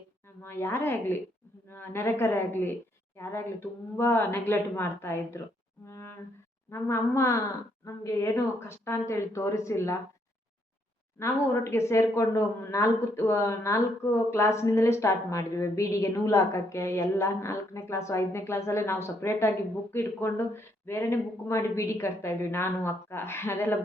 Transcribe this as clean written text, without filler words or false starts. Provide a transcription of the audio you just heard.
ನಮ್ಮ ಯಾರೇ ಆಗಲಿ, ನೆರೆಕರೆ ಆಗಲಿ, ಯಾರೇ ಆಗಲಿ ತುಂಬ ನೆಗ್ಲೆಕ್ಟ್ ಮಾಡ್ತಾಯಿದ್ದರು. ನಮ್ಮ ಅಮ್ಮ ನಮಗೆ ಏನೂ ಕಷ್ಟ ಅಂತೇಳಿ ತೋರಿಸಿಲ್ಲ. ನಾವು ಅವರೊಟ್ಟಿಗೆ ಸೇರಿಕೊಂಡು ನಾಲ್ಕು ಕ್ಲಾಸ್ನಿಂದಲೇ ಸ್ಟಾರ್ಟ್ ಮಾಡಿದ್ವಿ ಬೀಡಿಗೆ ನೂಲು ಹಾಕೋಕ್ಕೆ ಎಲ್ಲ. ನಾಲ್ಕನೇ ಕ್ಲಾಸು, ಐದನೇ ಕ್ಲಾಸಲ್ಲೇ ನಾವು ಸಪ್ರೇಟಾಗಿ ಬುಕ್ ಇಟ್ಕೊಂಡು ಬೇರೆಯೇ ಬುಕ್ ಮಾಡಿ ಬೀಡಿ ಕಟ್ತಾಯಿದ್ವಿ ನಾನು, ಅಕ್ಕ ಅದೆಲ್ಲ.